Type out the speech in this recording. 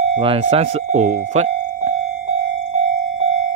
晚35分。